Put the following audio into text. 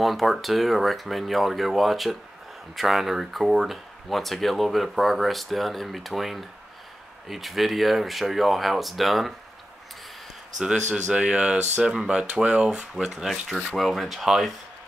One part two, I recommend y'all to go watch it. I'm trying to record once I get a little bit of progress done in between each video and show y'all how it's done. So this is a 7 by 12 with an extra 12-inch height.